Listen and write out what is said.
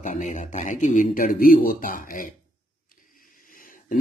नहीं रहता है कि विंटर भी होता है।